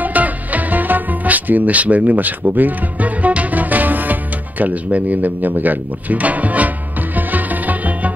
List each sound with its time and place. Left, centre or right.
0.0 s music: right